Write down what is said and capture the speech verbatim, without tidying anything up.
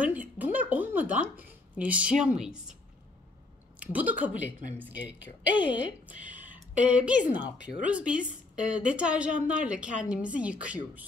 Bunlar olmadan yaşayamayız. Bunu kabul etmemiz gerekiyor. E, e biz ne yapıyoruz? Biz e, deterjanlarla kendimizi yıkıyoruz.